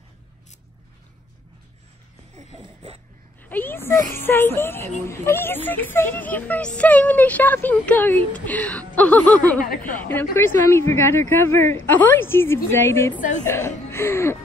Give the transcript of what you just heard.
Are you so excited? Are you so excited? Your first time in a shopping cart. Oh, and of course mommy forgot her cover. Oh, she's excited. So good.